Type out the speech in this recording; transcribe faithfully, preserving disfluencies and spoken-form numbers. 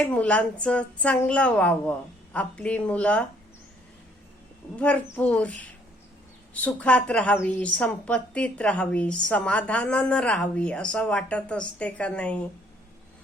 मुलांचं चांगलं व्हावं, आपली मुलं भरपूर सुखात राहावी, संपत्तीत राहावी, समाधानानं राहावी असं वाटत असते का नाही?